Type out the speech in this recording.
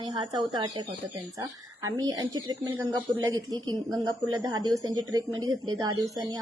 हा चौथा अटॅक होता त्यांचा. आम्ही यांची ट्रीटमेंट गंगापूरला घेतली की गंगापूरला 10 दिवस यांची ट्रीटमेंट घेतली. 10 दिवसांनी.